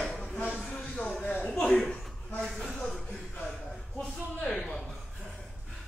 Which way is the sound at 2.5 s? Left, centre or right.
Centre.